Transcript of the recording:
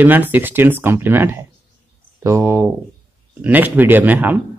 16 complement है। तो next video में हम।